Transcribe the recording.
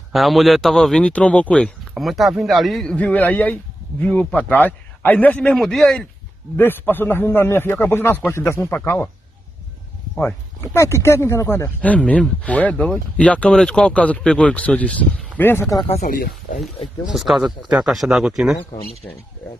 Aí a mulher tava vindo e trombou com ele. A mãe tava vindo ali, viu ele aí, aí viu pra trás. Aí nesse mesmo dia, ele passou na frente da minha filha, acabou nas costas, descendo pra cá, ó. Olha, como é que quer que uma coisa dessa? É mesmo? Pô, é doido. E a câmera de qual casa que pegou ele que o senhor disse? Bem essa aquela casa ali, ó. Aí tem uma Essas casas que tem a caixa d'água aqui, né? Uma cama, tem. É.